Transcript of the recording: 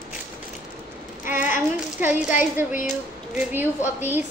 And I'm going to tell you guys the review of these.